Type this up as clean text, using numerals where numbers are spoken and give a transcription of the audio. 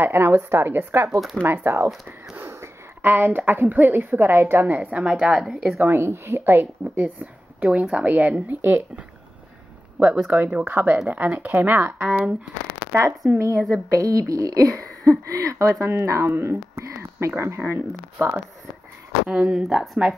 And I was starting a scrapbook for myself, and I completely forgot I had done this, and my dad is doing something, and it was going through a cupboard, and it came out, and that's me as a baby. I was on my grandparents' bus, and that's my